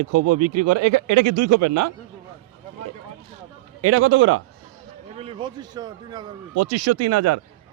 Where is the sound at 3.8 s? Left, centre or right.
Right.